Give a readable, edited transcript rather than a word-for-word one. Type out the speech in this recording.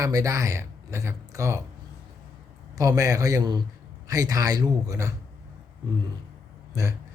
ามไม่ได้อะนะครับ ก็ พ่อแม่เขายังให้ทายลูกอะนะ นะ